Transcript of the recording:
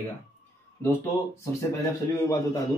दोस्तों सबसे पहले आप सभी को एक बात बता दूं।